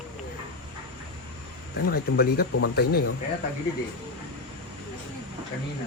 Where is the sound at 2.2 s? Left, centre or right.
Left.